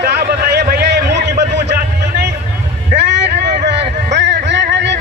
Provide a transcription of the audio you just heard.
क्या बताइए भैया, ये मुंह की बदबू जाती ही नहीं।